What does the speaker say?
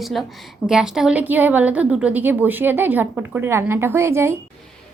গ্যাসটা হলে কী হয় বলো তো, দুটো দিকে বসিয়ে দেয়, ঝটপট করে রান্নাটা হয়ে যায়।